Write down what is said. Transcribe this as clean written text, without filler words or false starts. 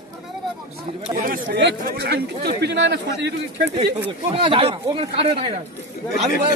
আমি।